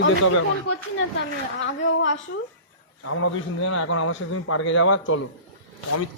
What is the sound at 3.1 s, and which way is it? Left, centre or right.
A man's voice, left.